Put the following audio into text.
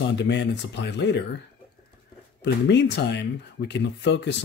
On demand and supply later, but in the meantime, we can focus